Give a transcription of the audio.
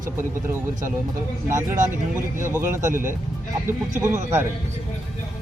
परिपत्रक वगैरे चालू आहे, मात्र नांदेड आणि हिंगोली तिथे वगळण्यात आलेलं आहे. आपली पुढची भूमिका काय राहील?